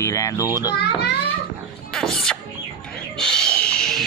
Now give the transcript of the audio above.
P रहे हैं दूध।